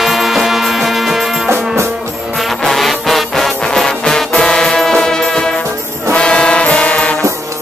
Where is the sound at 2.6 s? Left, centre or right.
Centre.